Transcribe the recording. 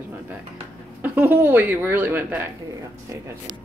Went back. Oh, you really went back. Here you go. Here you go, Jim.